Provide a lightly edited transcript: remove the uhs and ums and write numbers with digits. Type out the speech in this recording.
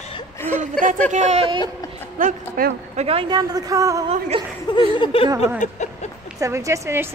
Oh, but that's okay. Look, we're going down to the car. God. So we've just finished.